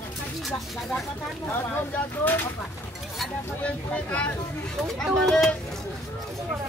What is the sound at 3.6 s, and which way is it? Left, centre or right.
Speech, centre.